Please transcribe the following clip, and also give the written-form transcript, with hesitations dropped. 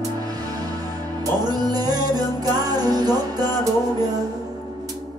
모를 해변가를 걷다 보면.